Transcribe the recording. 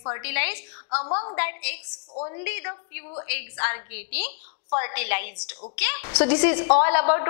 Fertilized. Among that eggs, only the few eggs are getting fertilized. Okay. So this is all about.